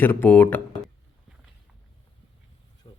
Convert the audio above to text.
Report.